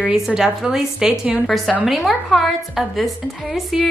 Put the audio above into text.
So definitely stay tuned for so many more parts of this entire series.